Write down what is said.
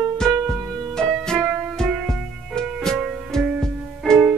(no speech)